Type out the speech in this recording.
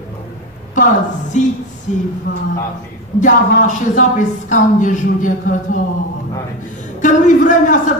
Păziți-vă de a vă așeza pe scaun de judecător. Că nu-i vremea să